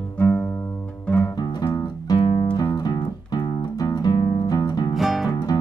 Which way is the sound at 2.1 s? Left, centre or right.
Left.